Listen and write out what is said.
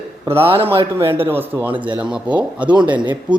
പ്രധാനമായിട്ടും വേണ്ട ഒരു വസ്തുവാണ് ജലം. അപ്പോൾ അതുകൊണ്ട് തന്നെ.